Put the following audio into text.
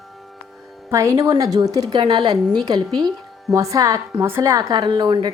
పైన ఉన్న జ్యోతిర్గణాలు అన్నీ కలిపి మొసలి ఆకారంలో.